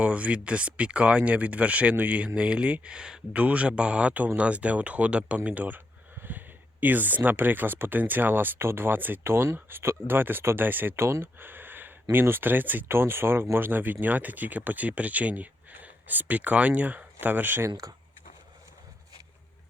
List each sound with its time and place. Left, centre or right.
0.0 s speech: centre
17.8 s speech: right